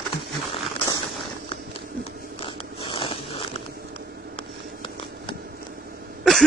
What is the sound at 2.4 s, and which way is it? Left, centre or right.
Biting, left.